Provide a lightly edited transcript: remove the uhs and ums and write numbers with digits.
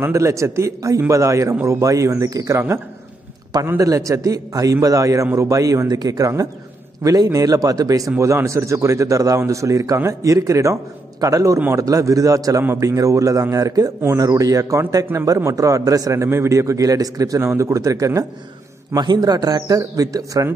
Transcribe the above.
12,50,000 ரூபாய் வந்து கேட்குறாங்க. 12,50,000 ரூபாய் வந்து கேட்குறாங்க. விலை நேரில் பார்த்து பேசும்போது அனுசரித்து குறைத்து தரதா வந்து சொல்லியிருக்காங்க. இருக்கிற இடம் கடலூர் மாவட்டத்தில் விருதாச்சலம் அப்படிங்கிற ஊரில் தாங்க இருக்குது. ஓனருடைய கான்டாக்ட் நம்பர் மற்றும் அட்ரஸ் ரெண்டுமே வீடியோக்கு கீழே டிஸ்கிரிப்ஷனை வந்து கொடுத்துருக்காங்க. Mahindra tractor with front.